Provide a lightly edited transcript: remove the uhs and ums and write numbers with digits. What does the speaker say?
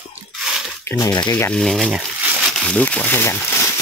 Cái này là cái ganh nha cả nhà, mình bước qua cái ganh.